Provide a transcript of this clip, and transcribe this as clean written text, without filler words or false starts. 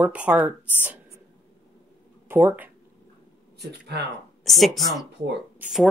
Parts pork. 6 pound. 4 pound pork. 4.